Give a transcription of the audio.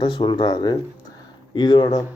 சொல்கிறாரு. இதோட.